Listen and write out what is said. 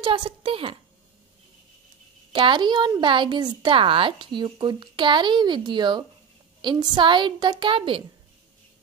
जा सकते हैं। Carry on bag is that you could carry with you inside the cabin.